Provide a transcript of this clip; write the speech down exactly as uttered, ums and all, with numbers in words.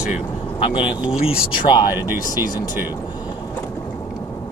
Two. I'm gonna at least try to do season two.